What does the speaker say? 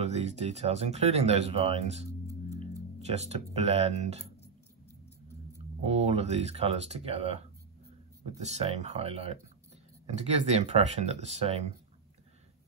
Of these details, including those vines, just to blend all of these colors together with the same highlight and to give the impression that the same